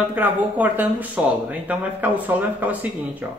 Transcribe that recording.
Gravou cortando o solo, né? Então vai ficar o solo, vai ficar o seguinte, ó.